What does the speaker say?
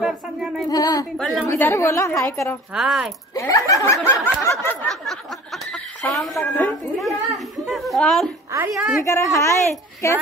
हाँ, इधर बोलो हाय करो। हाय। और ये करो हाय।